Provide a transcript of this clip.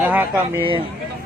นะฮะก็มี